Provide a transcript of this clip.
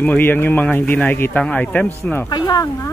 Mo hiyang yung mga hindi nakikita ang items, no? Kaya nga.